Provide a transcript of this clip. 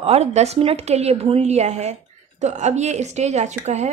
और 10 मिनट के लिए भून लिया है। तो अब ये स्टेज आ चुका है।